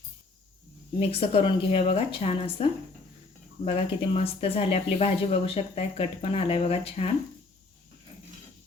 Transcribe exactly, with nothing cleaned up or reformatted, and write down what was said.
Mix करून घेऊया बघा छान असं. बघा किती मस्त झाली आपली भाजी, बघू शकताय कट पण आलाय बघा छान.